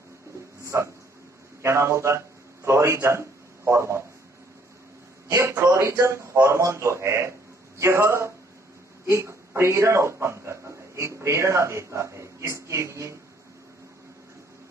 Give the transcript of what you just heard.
क्या नाम होता है? Florigen hormone. ये फ्लोरिजन हार्मोन जो है यह एक प्रेरणा उत्पन्न करता है, एक प्रेरणा देता है। किसके लिए?